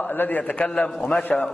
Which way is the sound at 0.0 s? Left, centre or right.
Left.